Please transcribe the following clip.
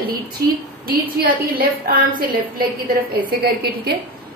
Lead 3 आती है left arm से लेफ्ट लेग की तरफ ऐसे करके, ठीक है।